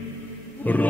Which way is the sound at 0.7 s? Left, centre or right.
Left.